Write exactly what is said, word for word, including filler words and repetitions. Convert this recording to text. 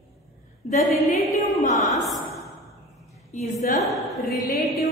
The relative mass is the relative.